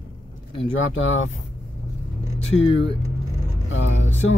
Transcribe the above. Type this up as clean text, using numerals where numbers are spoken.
And dropped off two cylinder.